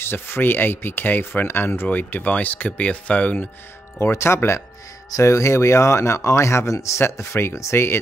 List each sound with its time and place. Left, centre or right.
0.0 s speech: left
4.0 s speech: left